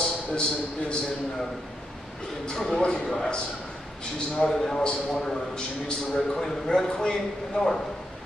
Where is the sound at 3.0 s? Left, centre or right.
Centre.